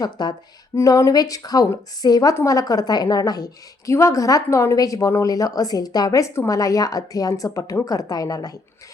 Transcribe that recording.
शकतात. नॉनव्हेज खाऊन सेवा तुम्हाला करता येणार नाही किंवा घरात नॉनव्हेज बनवलेलं असेल त्यावेळेस तुम्हाला या अध्यायांचं पठण करता येणार नाही.